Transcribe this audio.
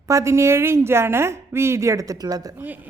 17 ഇഞ്ചാണ് വീതി എടുത്തിട്ടുള്ളത്.